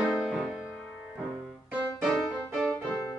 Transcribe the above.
(no speech)